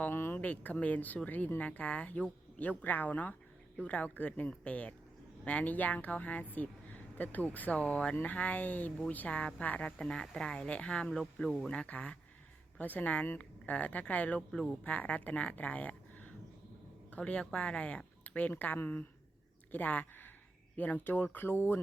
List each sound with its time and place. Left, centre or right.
0.1 s speech: left
0.3 s speech: left